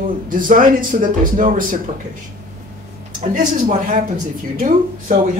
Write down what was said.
Design it so that there's no reciprocation. And this is what happens if you do. So we